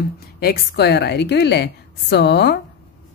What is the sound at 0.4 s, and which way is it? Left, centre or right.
A woman's voice, left.